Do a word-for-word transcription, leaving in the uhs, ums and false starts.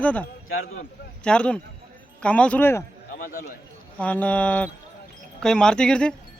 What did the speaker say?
दादा? चार दोन. चार दोन. कामाला सुरू आहे का? कामाला चालू आहे. आणि काही मारते गिरते?